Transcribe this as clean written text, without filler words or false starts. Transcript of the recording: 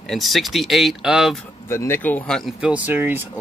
And 68 of the Nickel Hunt and Fill Series.